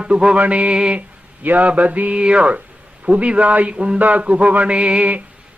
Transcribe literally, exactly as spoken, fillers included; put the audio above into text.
காட்டுபவனே, யா பதீ புதிதாய் உண்டாக்குபவனே.